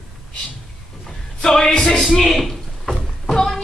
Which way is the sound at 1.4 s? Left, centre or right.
Centre.